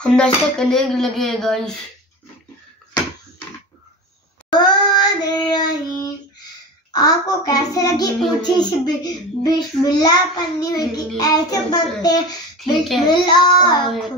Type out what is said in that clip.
हम नाश्ता करने लगे हैं गाइस। आपको कैसे लगी ऊंची सी बिस्मिल्लाह करनी होगी, ऐसे बनते हैं बिस्मिल्लाह।